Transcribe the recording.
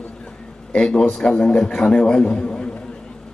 ए गौस का लंगर खाने वालों।